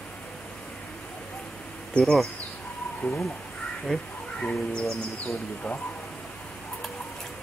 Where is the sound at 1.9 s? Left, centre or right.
Centre.